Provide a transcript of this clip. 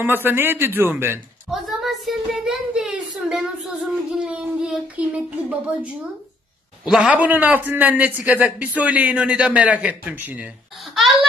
Olmasa ne edeceğim ben? O zaman sen neden değilsin benim sözümü dinleyin diye kıymetli babacığım? Ula ha bunun altından ne çıkacak bir söyleyin onu da merak ettim şimdi. Allah.